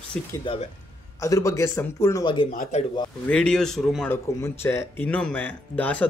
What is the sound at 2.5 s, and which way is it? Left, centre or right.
Speech, left.